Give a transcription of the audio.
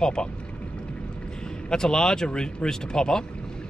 Popper. That's a larger rooster popper.